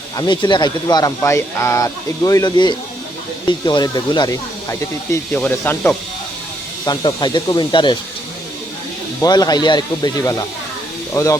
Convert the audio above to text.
আমি অ্যাকচুয়ালি খাইতে থুড়া আরাম পাই। আর এগু অইলো গি করে বেগুন আরি, খাইতে তিতি তিতি করে সানটপ, সানটপ খাইতে খুব ইন্টারেস্ট। বয়েল খাইলে আর খুব বেশি ভালা। ও দেখো।